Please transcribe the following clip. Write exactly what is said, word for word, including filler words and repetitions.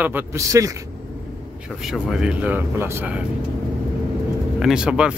ربط بالسلك. شوف شوف هذه البلاصة هذه، راني صبر.